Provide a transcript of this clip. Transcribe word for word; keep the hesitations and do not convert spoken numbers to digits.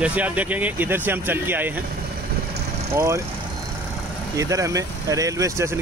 जैसे आप देखेंगे इधर से हम चल के आए हैं और इधर हमें रेलवे स्टेशन।